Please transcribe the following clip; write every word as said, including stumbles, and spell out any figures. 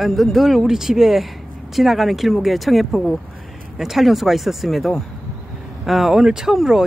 늘 우리 집에 지나가는 길목에 청해포구 촬영소가 있었음에도 오늘 처음으로.